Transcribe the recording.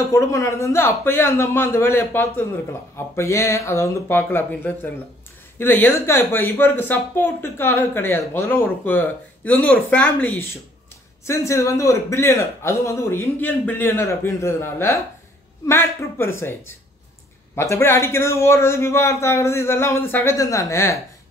கொடுமை நடந்திருந்து அப்பயே அந்த அம்மா அந்த வேலையை பார்த்து இருந்திருக்கலாம். அப்போ ஏன் அதை வந்து பார்க்கல அப்படின்றது தெரியல. இல்லை எதுக்காக இப்போ இவருக்கு சப்போர்ட்டுக்காக கிடையாது. முதல்ல இது வந்து ஒரு family issue. Since இது வந்து ஒரு பில்லியனர், அது வந்து ஒரு இந்தியன் பில்லியனர் அப்படின்றதுனால மேட்ரு பெருசாயிடுச்சு. மற்றபடி அடிக்கிறது, ஓடுறது, விவாகரத்தாகிறது இதெல்லாம் வந்து சகஜம் தானே.